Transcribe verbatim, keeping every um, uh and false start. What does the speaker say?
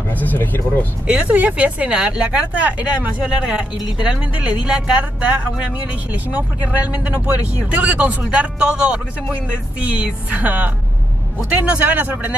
Me haces elegir por vos. El otro día fui a cenar, la carta era demasiado larga y literalmente le di la carta a un amigo y le dije, elegimos porque realmente no puedo elegir. Tengo que consultar todo porque soy muy indecisa. Ustedes no se van a sorprender.